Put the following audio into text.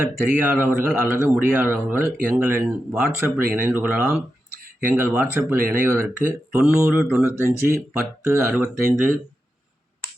தெரியாதவர்கள் அல்லது முடியாதவர்கள் எங்களின் வாட்ஸ்அப்பில் இணைந்து கொள்ளலாம். எங்கள் வாட்ஸ்அப்பில் இணைவதற்கு 90 95 10 65.